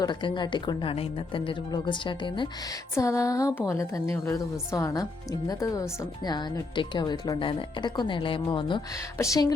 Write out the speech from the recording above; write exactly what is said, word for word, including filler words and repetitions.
തുടക്കം കാട്ടിക്കൊണ്ടാണ് ഇന്നത്തെ എന്റെ ഒരു വ്ളോഗ് സ്റ്റാർട്ട് ചെയ്യുന്നത്. സാധാ പോലെ തന്നെയുള്ളൊരു ദിവസമാണ് ഇന്നത്തെ ദിവസം. ഞാൻ ഒറ്റയ്ക്കാണ് വീട്ടിലുണ്ടായിരുന്നത്. ഇടയ്ക്കൊന്ന് ഇളയമ്മ വന്നു. പക്ഷേ.